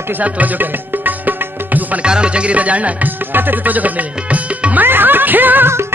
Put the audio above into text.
भट्टी साहब तवज्जो करें, तू फनकारां नूं चंगी रीत जानना है, कते ते तवज्जो करनी है। मैं आख्या।